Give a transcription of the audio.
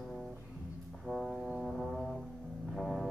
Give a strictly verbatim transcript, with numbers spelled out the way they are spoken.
(no speech)